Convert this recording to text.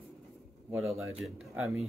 What a legend. I mean,